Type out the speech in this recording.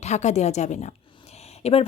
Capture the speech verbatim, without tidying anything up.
ঢাকা দেওয়া যাবে না। এবার।